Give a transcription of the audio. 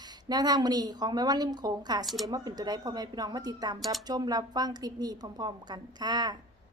แนวทางมื้อนี้ของแม่วันริมโขงค่ะสิได้มาเป็นตัวใดพ่อแม่พี่น้องมาติดตามรับชมรับฟังคลิปนี้พร้อมๆ กันค่ะ